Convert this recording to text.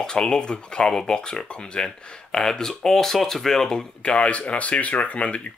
I love the cardboard box that it comes in. There's all sorts available, guys, and I seriously recommend that you